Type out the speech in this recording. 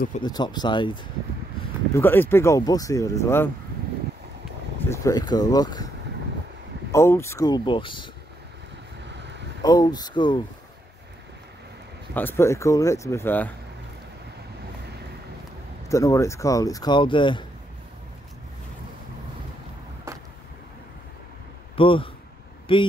Up at the top side. We've got this big old bus here as well. This is pretty cool, look. Old school bus. Old school. That's pretty cool, isn't it, to be fair? Don't know what it's called. It's called B.